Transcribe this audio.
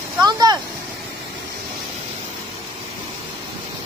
Sander!